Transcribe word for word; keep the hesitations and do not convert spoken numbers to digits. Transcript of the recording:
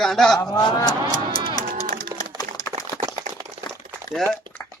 ગાંડા. તે.